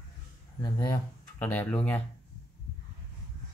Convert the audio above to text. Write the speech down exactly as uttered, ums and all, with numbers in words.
Anh em thấy không, rất là đẹp luôn nha.